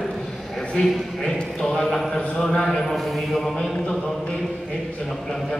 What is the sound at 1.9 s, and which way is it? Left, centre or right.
Speech, centre.